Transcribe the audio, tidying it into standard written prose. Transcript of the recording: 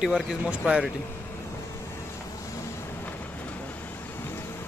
Work is most priority.